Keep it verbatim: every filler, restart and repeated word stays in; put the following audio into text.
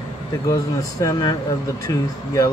that goes in the center of the tooth yellow.